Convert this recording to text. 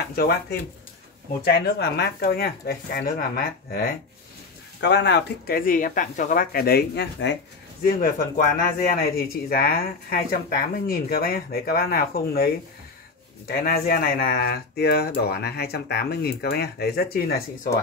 Tặng cho bác thêm một chai nước làm mát các bác nhá. Đây, chai nước làm mát. Đấy. Các bác nào thích cái gì em tặng cho các bác cái đấy nhá. Đấy. Riêng về phần quà laser này thì trị giá 280.000 các bác nhá. Đấy, các bác nào không lấy cái laser này là tia đỏ là 280.000 các bác nhá. Đấy, rất chi là xịn sò.